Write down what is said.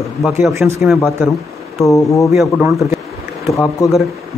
बाकी ऑप्शंस की मैं बात करूँ तो वो भी आपको डाउनलोड करके, तो आपको अगर